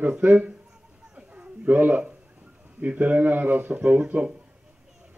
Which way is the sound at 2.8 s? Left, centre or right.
Right.